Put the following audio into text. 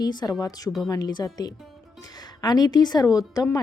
ती सर्वात शुभ मानली जाते आणि ती सर्वोत्तम.